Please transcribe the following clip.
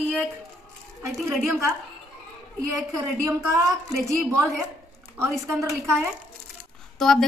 ये एक I think radium का, ये एक रेडियम का क्रेजी बॉल है और इसके अंदर लिखा है, तो आप देख।